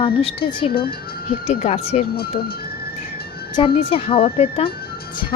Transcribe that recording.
মানুষটা ছিল একটি গাছের মতন, যার নিচে হাওয়া পেতাম।